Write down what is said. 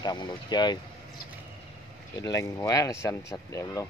Trồng đồ chơi. Cái lanh quá là xanh sạch đẹp luôn.